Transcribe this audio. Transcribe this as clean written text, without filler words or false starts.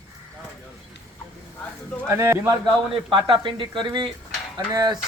અને બીમાર ગાયોની પાટાપિંડી કરવી અને.